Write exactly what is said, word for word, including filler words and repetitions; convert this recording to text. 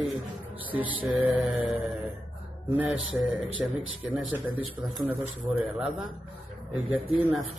Στις ε, νέες εξελίξεις και νέες επενδύσεις που θα έρθουν εδώ στη Βόρεια Ελλάδα, ε, γιατί είναι αυτό.